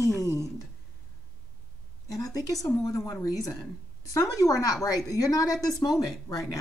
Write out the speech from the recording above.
And I think it's for more than one reason. Some of you are not right. You're not at this moment right now.